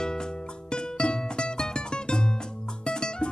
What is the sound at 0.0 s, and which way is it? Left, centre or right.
Music, left.